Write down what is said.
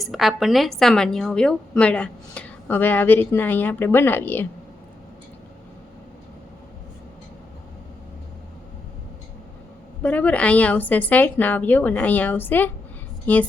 આપણને સામાન્ય અવયવ મળ્યા. હવે આવી રીતના અહીંયા આપણે બનાવીએ. બરાબર, અહીંયા આવશે 60ના અવયવ અને અહીંયા આવશે 80.